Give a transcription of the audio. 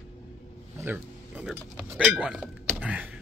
Another big one.